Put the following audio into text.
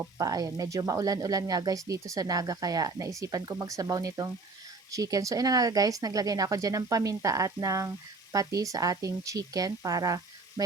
Ayan, medyo maulan-ulan nga guys dito sa Naga kaya naisipan ko magsabaw nitong chicken. So ayun na nga guys, naglagay na ako dyan ng paminta at ng patis sa ating chicken para may